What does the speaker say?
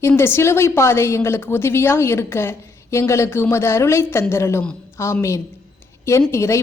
இந்த சிலுவை பாதை எங்களுக்கு உதவியாக இருக்க எங்களுக்கு உமது அருளை தந்தருளும். ஆமேன். என் இறை.